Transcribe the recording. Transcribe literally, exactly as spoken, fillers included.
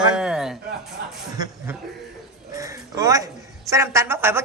อ โอ้ยใส่น้ำตาลมาข่อยบ่